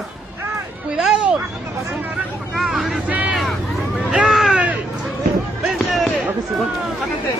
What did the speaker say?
Cuidado.